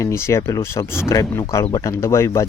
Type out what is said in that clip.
નીચે આપેલું સબસ્ક્રાઇબનું કાળું બટન દબાવી.